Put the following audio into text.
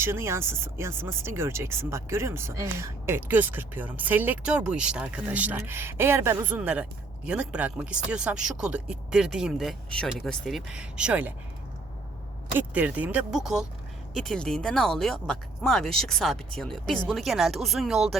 Işığını yansımasını göreceksin. Bak, görüyor musun? Evet. Evet, göz kırpıyorum. Selektör bu işte arkadaşlar. Eğer ben uzunları yanık bırakmak istiyorsam şu kolu ittirdiğimde, şöyle göstereyim. Şöyle ittirdiğimde bu kol itildiğinde ne oluyor? Bak, mavi ışık sabit yanıyor. Biz bunu genelde uzun yolda